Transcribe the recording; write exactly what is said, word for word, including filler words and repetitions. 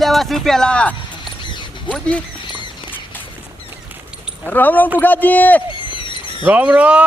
લેવા છું પેલા. ગોદી, રામ રામ ટુકાજી. રામ રામ.